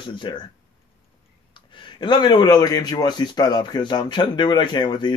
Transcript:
Here. And let me know what other games you want to see sped up, because I'm trying to do what I can with these.